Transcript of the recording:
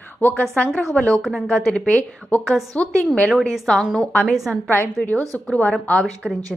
ఒక సంగ్రహావలోకనంగా తెలిపే ఒక soothing melody song ను Amazon prime video శుక్రవారం ఆవిష్కరించింది.